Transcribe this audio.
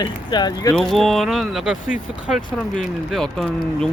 진짜 이거 요거는 약간 스위스 칼처럼 되어 있는데 어떤.